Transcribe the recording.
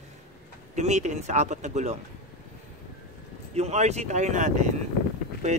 Gamitin sa apat na gulong. Yung RZ tire natin, pwede.